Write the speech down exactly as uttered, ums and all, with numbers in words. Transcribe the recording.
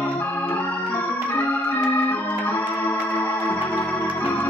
(no speech)